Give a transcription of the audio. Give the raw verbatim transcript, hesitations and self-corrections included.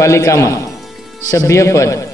પાલિકામાં સભ્યપદ.